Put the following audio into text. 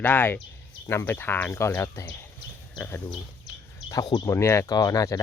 ได้นำไปทานก็แล้วแต่ ดู ถ้าขุดหมดเนี่ยก็น่าจะ